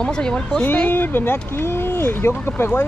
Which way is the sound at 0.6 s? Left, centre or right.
Left.